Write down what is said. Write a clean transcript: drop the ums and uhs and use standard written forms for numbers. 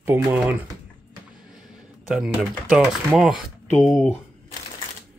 Loppumaan. Tänne taas mahtuu.